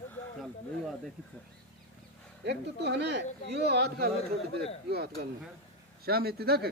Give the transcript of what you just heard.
चल, यही बात देखी। एक तो तू है ना, यो हाथ घालना छोड़ दे, यो हाथ घालना। श्याम इतनी देख।